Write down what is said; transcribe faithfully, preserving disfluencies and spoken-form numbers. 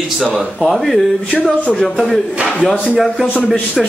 Hiç zaman. Abi bir şey daha soracağım. Tabii Yasin geldikten sonra Beşiktaş